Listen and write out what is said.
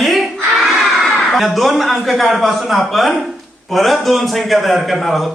या दोन अंक कार्ड पासून आपण परत दोन संख्या तयार करणार आहोत.